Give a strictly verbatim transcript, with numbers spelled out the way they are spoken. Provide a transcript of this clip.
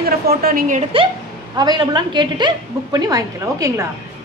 Photo நீங்கள் எடுத்து அவைலபிளான்னு கேட்டுட்டு புக் பண்ணி வாங்கிக்கலாம். ஓகேங்களா?